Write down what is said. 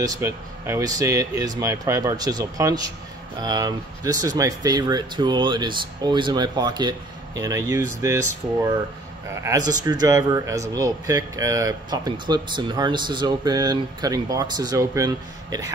This, but I always say it is my Prybar chisel punch. This is my favorite tool. It is always in my pocket, and I use this for as a screwdriver, as a little pick, popping clips and harnesses open, cutting boxes open. It